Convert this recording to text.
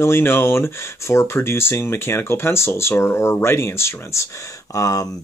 Known for producing mechanical pencils or writing instruments.